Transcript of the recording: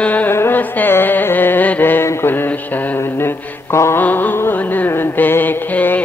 सैर गुलशन कौन देखे।